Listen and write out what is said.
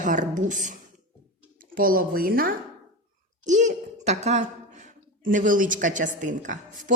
Гарбуз. Половина і така невеличка частинка.